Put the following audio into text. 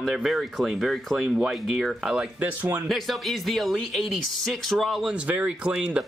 They're very clean white gear. I like this one. Next up is the Elite 86 Rollins. Very clean. The